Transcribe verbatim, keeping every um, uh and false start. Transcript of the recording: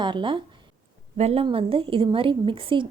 ஜாரில் வெல்லம் வந்து இது மாதிரி மிக்சி.